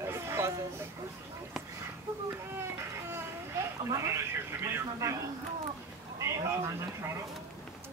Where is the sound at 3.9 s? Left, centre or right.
Right.